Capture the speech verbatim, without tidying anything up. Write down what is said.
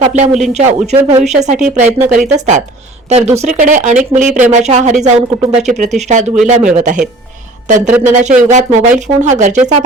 आपल्या मुलींच्या उज्ज्वल भविष्यासाठी प्रयत्न करीत असतात, तर दुसरीकडे अनेक मुली प्रेमाच्या आहारी जाऊन कुटुंबाची प्रतिष्ठा धुळीला मिळवत आहेत. तंत्रज्ञानाच्या युगात मोबाईल फोन हा गरजेचा.